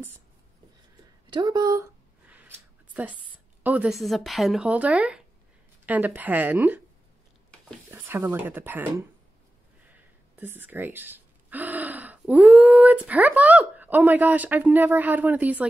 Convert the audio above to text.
Adorable. What's this? Oh, this is a pen holder and a pen. Let's have a look at the pen. This is great. Ooh, it's purple! Oh my gosh, I've never had one of these.